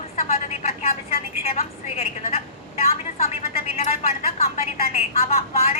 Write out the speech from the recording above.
Tourism പദ്ധതി പ്രഖ്യാപിച്ച് നിക്ഷേപം സ്വീകരിക്കുന്നത്. ഡാമിന് സമീപത്ത് വില്ലകൾ പണിത് കമ്പനി തന്നെ അവ വാടക.